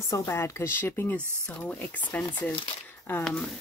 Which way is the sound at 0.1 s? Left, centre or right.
Left.